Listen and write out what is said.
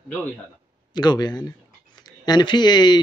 قوي هذا. قوي يعني. يعني في.